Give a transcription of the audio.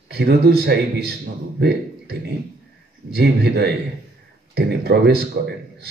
ক্ষীরোদশায়ী বিষ্ণু রূপে তিনি জীব হৃদয়ে তিনি প্রবেশ করেন।